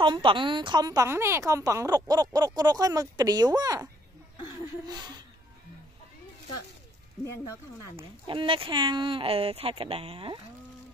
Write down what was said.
ខំប្រឹងខំប្រឹងណែខំប្រឹងរុករុករុករុកឲ្យមកក្រៀវ នាងនៅខាងណានាង? ខ្ញុំនៅខាងខេត្តកណ្ដាល។